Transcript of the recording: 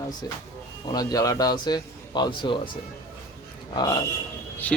আছে, ওনার জ্বালাটা আছে, পালসও আছে। আর।